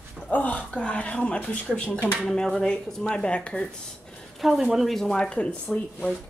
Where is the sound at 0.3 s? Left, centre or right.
Left.